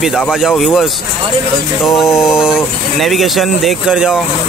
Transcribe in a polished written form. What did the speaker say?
ढाबा जाओ व्यूअर्स तो नेविगेशन देख कर जाओ।